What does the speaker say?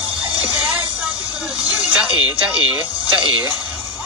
จ้าเอ๋จ้าเอ๋จ้าเอ๋